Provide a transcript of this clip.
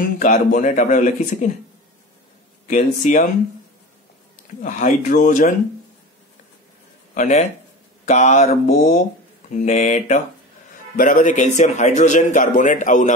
Carbonate આપણે લખી શકીએ ને, કેલ્શિયમ હાઇડ્રોજન અને કાર્બોનેટ, બરાબર છે. Calcium hydrogen carbonate આવું નામ.